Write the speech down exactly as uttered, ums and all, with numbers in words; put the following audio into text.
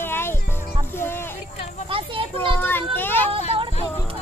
I K అంటే.